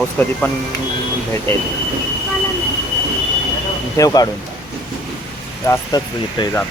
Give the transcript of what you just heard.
पाऊस कधी पण भेटेल. ठेव काढून, जास्तच येतोय जात.